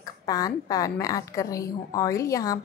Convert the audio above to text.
Pan में add कर रही हूँ ऑयल। यहाँ।